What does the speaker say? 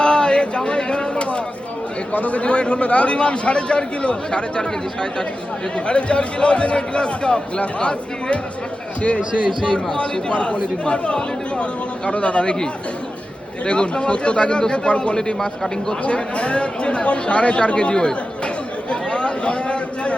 এই কত KG wait হলো দা? পরিমাণ 4.5 kilo. 4.5 KG, 4.5 KG. দেখুন। 4.5 কিলো ওজনের glass cup. Glass cup. সেই সেই সেই মাছ, সুপার কোয়ালিটির মাছ। কারো দাদা দেখি, দেখুন সত্যতা কিন্তু সুপার কোয়ালিটির মাছ কাটিং করছে। 4.5 KG wait.